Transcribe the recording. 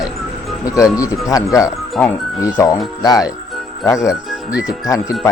ไม่เกิน 20 ท่านก็ห้อง V2 ได้ถ้าเกิด 20 ท่านขึ้นไป